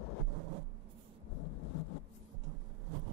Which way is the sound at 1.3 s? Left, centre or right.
Left.